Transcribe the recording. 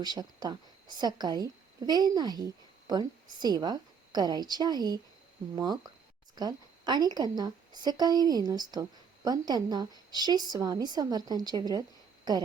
शकता. सकाळी वेळ नाही पण सेवा करायची आहे. मग आजकाल अनेकांना सकाळी वेळ नसतो, पण त्यांना श्री स्वामी समर्थांचे व्रत.